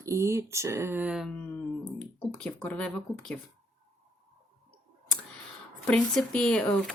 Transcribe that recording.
І кубків, королева кубків. В принципі,